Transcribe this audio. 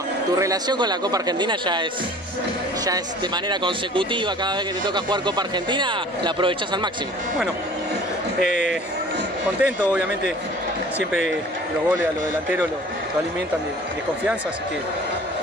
Tu relación con la Copa Argentina ya es de manera consecutiva, cada vez que te toca jugar Copa Argentina, la aprovechás al máximo. Bueno, contento, obviamente, siempre los goles a los delanteros lo alimentan de confianza, así que.